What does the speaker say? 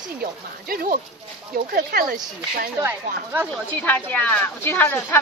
是有嘛？就如果游客看了喜欢的话，对，我告诉我去他家，我去他的他。